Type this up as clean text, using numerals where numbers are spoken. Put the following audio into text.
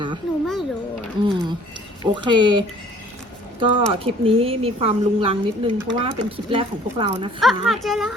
หนูไม่รู้อะ อืม โอเค ก็คลิปนี้มีความลุงลังนิดนึง เพราะว่าเป็นคลิปแรกของพวกเรานะคะ เออค่ะเจอแล้ว